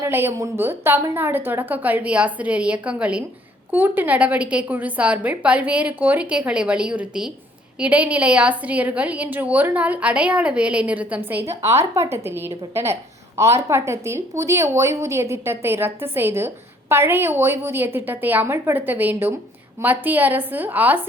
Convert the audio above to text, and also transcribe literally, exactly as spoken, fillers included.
நிலையம் முன்பு தமிழ்நாடு தொடக்க கல்வி ஆசிரியர் இயக்கங்களின் கூட்டு நடவடிக்கை குழு சார்பில் பல்வேறு கோரிக்கைகளை வலியுறுத்தி இடைநிலை ஆசிரியர்கள் இன்று ஒருநாள் அடையாள வேலை நிறுத்தம் செய்து ஆர்ப்பாட்டத்தில் ஈடுபட்டனர். ஆர்ப்பாட்டத்தில் புதிய ஓய்வூதிய திட்டத்தை ரத்து செய்து பழைய ஓய்வூதிய திட்டத்தை அமல்படுத்த வேண்டும், மத்திய அரசு ஆசிரியர்.